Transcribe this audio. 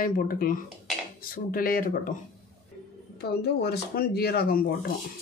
போட்டுக்கலாம், சூட்டிலே இருக்கட்டும். இப்போ வந்து ஒரு ஸ்பூன் ஜீரகம் போடுறோம்.